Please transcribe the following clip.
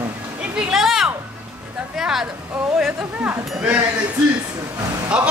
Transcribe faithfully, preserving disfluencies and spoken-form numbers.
Enfim, Leléo, ele tá ferrado. Ou eu tô ferrada. Vem, Letícia.